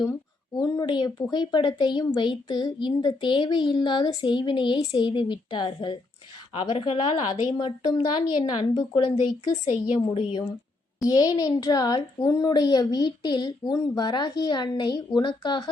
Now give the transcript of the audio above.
உன்னுடைய புகைப்படத்தையும் வைத்து இந்த தேவையில்லாத செய்வினையை செய்து விட்டார்கள். அவர்களால் அதை மட்டும்தான் என் அன்பு குழந்தைக்கு செய்ய முடியும். ஏனென்றால் உன்னுடைய வீட்டில் உன் வராகி அன்னை உனக்காக.